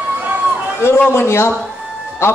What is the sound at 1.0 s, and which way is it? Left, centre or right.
A man's voice, left.